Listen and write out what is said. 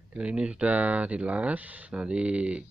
Dan ini sudah dilas, nanti.